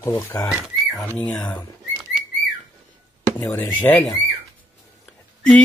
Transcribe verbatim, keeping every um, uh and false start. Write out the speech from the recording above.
Colocar a minha Neoregelia. E